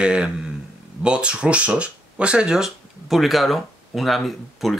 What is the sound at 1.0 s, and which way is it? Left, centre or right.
Speech, right.